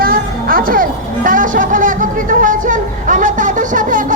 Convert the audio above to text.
আছেন, তারা সকলে একত্রিত হয়েছেন। আমরা তাদের সাথে।